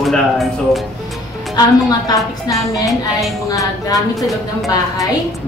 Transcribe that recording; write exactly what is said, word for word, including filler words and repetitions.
Hulaan. So, Ang mga topics namin ay mga gamit sa loob ng bahay.